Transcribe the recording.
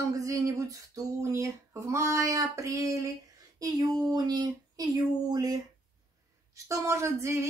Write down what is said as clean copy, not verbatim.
Где-нибудь в туне, в мае, апреле, июне, июле. Что может.